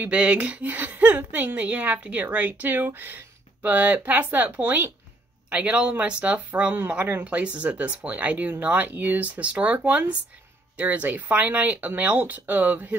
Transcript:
Big thing that you have to get right too. But past that point, I get all of my stuff from modern places at this point. I do not use historic ones. There is a finite amount of